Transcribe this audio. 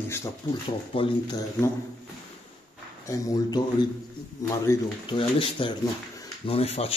Vista purtroppo all'interno è molto mal ridotto e all'esterno non è facile.